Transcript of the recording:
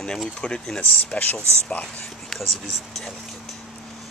And then we put it in a special spot because it is delicate.